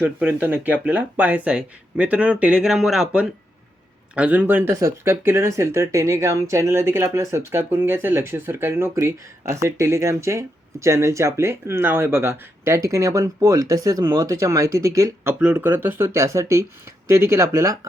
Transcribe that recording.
शेवटपर्यंत नक्की आपल्याला पाहायचं आहे. मित्रांनो, टेलिग्रामवर आपण अजूनपर्यंत सबस्क्राईब केलं नसेल तर टेलिग्राम चॅनलला देखील आपल्याला सबस्क्राईब करून घ्यायचं. लक्ष सरकारी नोकरी असे टेलिग्रामचे चॅनलचे आपले नाव आहे बघा. त्या ठिकाणी आपण पोल तसेच महत्त्वाच्या माहिती देखील अपलोड करत असतो, त्यासाठी ते देखील आपल्याला.